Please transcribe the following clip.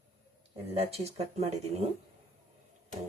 ಎಲ್ಲ cheese cut ಮಾಡಿದ್ದೀನಿ.